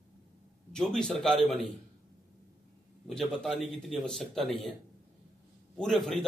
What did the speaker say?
जो भी सरकारें बनी, मुझे बताने की इतनी आवश्यकता नहीं है, पूरे फरीदाबाद।